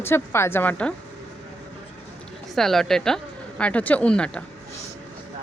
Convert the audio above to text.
হচ্ছে পায়জামাটা, স্যালোয়ারটা এটা, আর এটা হচ্ছে উন্নাটা।